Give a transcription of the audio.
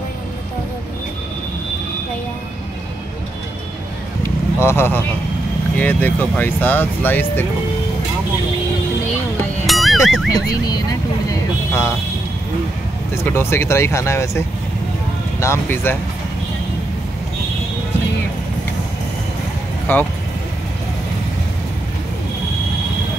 हाँ हाँ हाँ हाँ, ये देखो भाई साहब स्लाइस देखो। नहीं होगा ये, हैवी नहीं है ना, टूट जाएगा। हाँ, तो इसको डोसे की तरह ही खाना है वैसे। नाम पिज़्ज़ा है। सही है। खाओ।